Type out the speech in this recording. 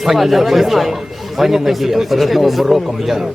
Пані Надія, перед Новим роком я.